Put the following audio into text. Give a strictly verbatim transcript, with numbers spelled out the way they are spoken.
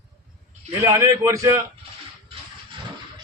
गेले अनेक वर्ष.